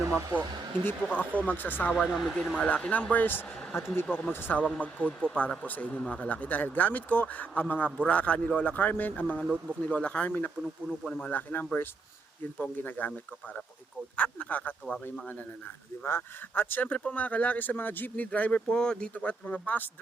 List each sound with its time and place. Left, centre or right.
0.5 s speech: right
1.0 s speech: left
2.0 s speech: centre
2.6 s speech: centre; by 4.6 s left
4.6 s speech: left
10.8 s speech: centre
11.3 s speech: left
14.2 s speech: left
16.0 s speech: left